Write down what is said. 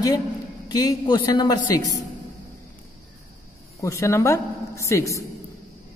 कि question number 6, question number 6।